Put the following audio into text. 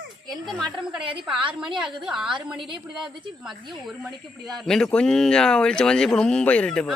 எந்த மாற்றமும் கிடையாது. இப்போ 6 மணி ஆகுது. 6 மணிலே இப்படிதான் இருந்துச்சு. மதியம் 1 மணிக்கு இப்படிதான் இருந்துச்சு. மீண்டும் கொஞ்சம் வெளிச்சம் வந்து இப்போ ரொம்ப இருட்டு இப்போ.